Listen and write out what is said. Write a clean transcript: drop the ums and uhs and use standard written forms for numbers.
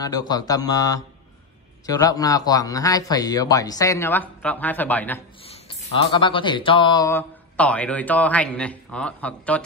Được khoảng tầm chiều rộng là khoảng 2,7 cm nha bác, rộng 2,7 này. Đó, các bác có thể cho tỏi rồi cho hành này, đó, hoặc cho.